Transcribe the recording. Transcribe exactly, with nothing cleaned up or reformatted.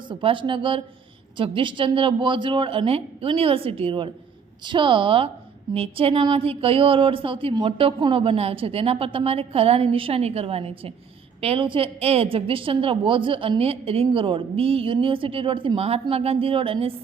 Subhashnagar, Jagdish Chandra Bose road અને university road. છ, નીચેનામાંથી કયો રોડ સૌથી મોટો ખૂણો બનાવે છે? તેના પર તમારે ખરાની નિશાની કરવાની છે. પહેલું છે એ જગદીશચંદ્ર બોઝ અને ring road, B university રોડથી Mahatma Gandhi road અને.